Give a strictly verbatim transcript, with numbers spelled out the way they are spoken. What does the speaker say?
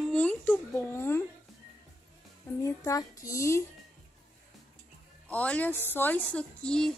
Muito bom. A minha tá aqui. Olha só isso aqui.